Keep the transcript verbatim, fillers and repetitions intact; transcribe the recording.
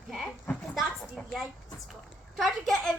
Okay? Because that's the V I P spot. Try to get.